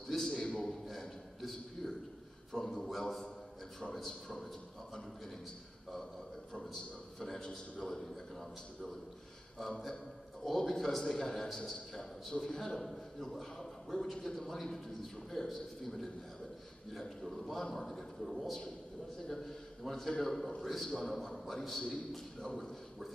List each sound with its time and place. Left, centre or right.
0.1 s a sound: centre
2.5 s a man's voice: centre
6.5 s a man's voice: centre
11.7 s a man's voice: centre
17.2 s a man's voice: centre